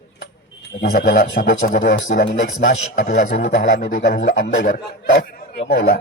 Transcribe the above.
नक्कीच आपल्याला शुभेच्छा जरूर असतील आणि नेक्स्ट मॅच आपल्याला जरूर पाहायला मिळते. एका बाजूला आंबेकर टॉप गमावला.